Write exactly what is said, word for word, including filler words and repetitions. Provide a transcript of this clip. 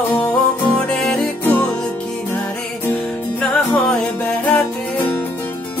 মনের কুল কিনারে না হয় বেড়াতে।